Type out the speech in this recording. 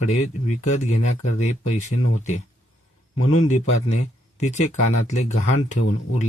विकत घेण्याकडे पैसे नव्हते, म्हणून दीपाने तिचे कानातले गहाण ठेवून.